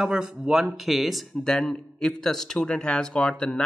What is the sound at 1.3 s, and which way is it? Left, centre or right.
Speech, centre.